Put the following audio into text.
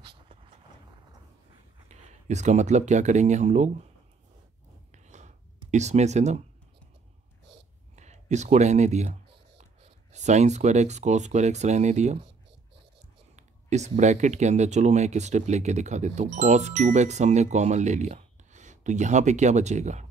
इसका मतलब क्या करेंगे हम लोग, इसमें से ना इसको रहने दिया, sine square x cos square x रहने दिया, इस ब्रैकेट के अंदर चलो मैं एक स्टेप लेके दिखा देता हूँ। Cos cube x हमने कॉमन ले लिया, तो यहाँ पे क्या बचेगा?